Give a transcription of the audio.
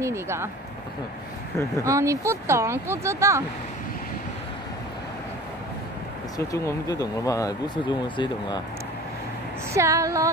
你个。嗯，你不懂，不知道。说中文就懂了嘛，不说中文谁懂啊？瞎了。